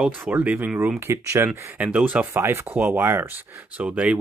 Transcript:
for living room, kitchen, and those are 5-core wires. So they